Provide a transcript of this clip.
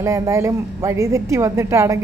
എന്തായാലും വഴി തെറ്റി വന്നിട്ടാണെങ്കിൽ.